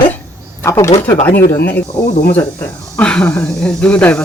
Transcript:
아빠 머리털 많이 그렸네. 오, 너무 잘했다. 야. 누구 닮았어?